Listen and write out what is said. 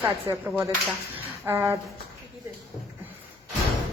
Проводиться.